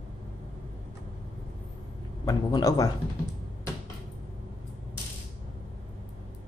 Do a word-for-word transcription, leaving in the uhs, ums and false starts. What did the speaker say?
Bắn bốn con ốc vào.